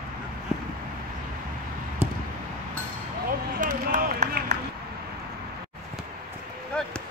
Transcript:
Çok güzel, bravo.